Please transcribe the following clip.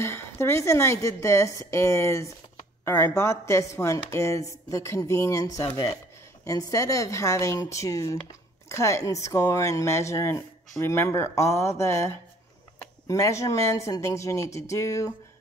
The reason I did this is, or I bought this one, is the convenience of it. Instead of having to cut and score and measure and remember all the measurements and things you need to do,